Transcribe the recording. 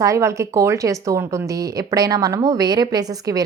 వాళ్ళకి కోల్డ్ చేస్తూ ఉంటుంది. ఎప్పుడైనా మనము వేరే ప్లేసెస్కి.